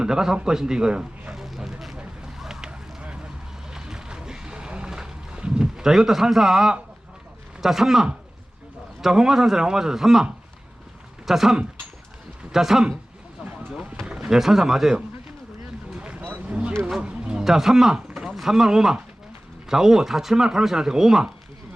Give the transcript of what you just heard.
내가 사볼 것인데 이거요. 자, 이것도 산사. 자, 3만. 자, 홍화산사네, 홍화산사 3만. 자, 3. 자, 3. 예, 산사 맞아요. 자, 3만. 3만 5만. 자, 5. 다 7만 8만씩 한테 5만.